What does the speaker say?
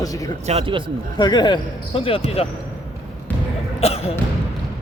지금. 제가 찍었습니다. 그래, 선재가 뛰자.